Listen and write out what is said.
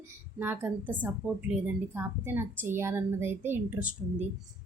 నాకంత సపోర్ట్ లేదండి. కాకపోతే నాకు చేయాలన్నది అయితే ఇంట్రెస్ట్ ఉంది.